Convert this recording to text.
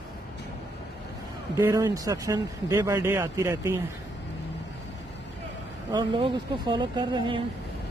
ढेरों instruction day by day आती रहती हैं और लोग उसको फॉलो कर रहे हैं।